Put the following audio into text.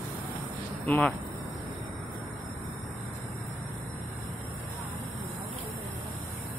唔係。